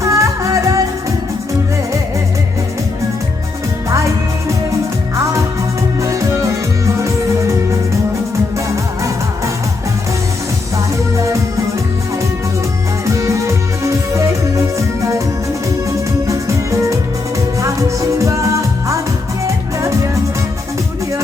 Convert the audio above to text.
알았는데 나이는 아무도 못 속이더라. 말 많고 탈도 많은 인생이지만 당신과 함께라면 두려움.